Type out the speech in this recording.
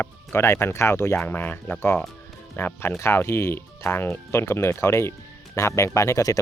ก็ได้พันธุ์ข้าวตัวอย่างมา แล้วก็นะครับพันธุ์ข้าวที่ทางต้นกำเนิดเขาได้นะครับแบ่งปันให้เกษตร